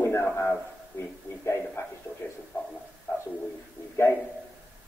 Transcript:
We now have, we've gained a package.json file, and that's all we've gained.